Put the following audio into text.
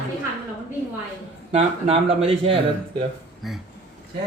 ไม่ทันมันหรอกมันวิ่งไว น้ำเราไม่ได้แช่แล้วเสือ นี่